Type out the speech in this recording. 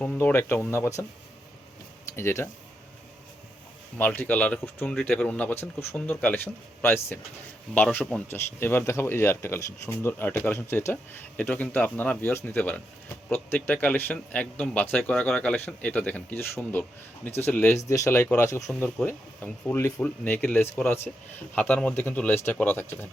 সুন্দর একটা ওড়না পাচ্ছেন, এই যেটা মাল্টি কালারের খুব চুনরি টাইপের ওড়না পাচ্ছেন, খুব সুন্দর collection, price same 1250। এবার দেখাবো এই যে আরেকটা কালেকশন, সুন্দর আরেকটা কালেকশন হচ্ছে এটা। এটাও কিন্তু আপনারা ভিউয়ার্স নিতে পারেন। প্রত্যেকটা কালেকশন একদম বাছাই করা করা কালেকশন। এটা দেখেন কি যে সুন্দর, নিচে হচ্ছে লেস দিয়ে সেলাই করা আছে খুব সুন্দর করে, এবং ফুললি ফুল নেকের লেস করা আছে, হাতার মধ্যে কিন্তু লেসটা করা থাকছে। দেখেন।